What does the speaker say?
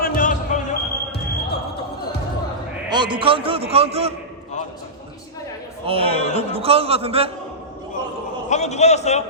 잠깐만요. 노카운트? 노카운트? 노카운트 같은데? 방금 누가 졌어요?